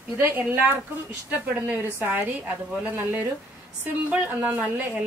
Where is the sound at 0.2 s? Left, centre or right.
Right.